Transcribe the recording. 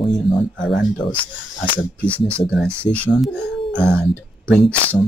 Going on around us as a business organization and bring some.